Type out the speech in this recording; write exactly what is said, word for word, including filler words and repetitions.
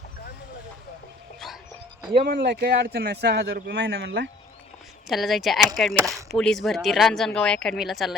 ये म्हणलाय, काही अडचण नाही, सहा हजार रुपये महिना म्हणला. त्याला जायचं अकॅडमीला, पोलीस भरती, रांजणगाव अकॅडमीला चाललाय.